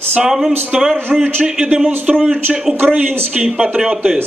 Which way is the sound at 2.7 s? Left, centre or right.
Right.